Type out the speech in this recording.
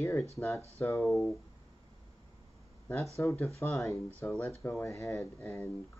Here it's not so defined, so let's go ahead and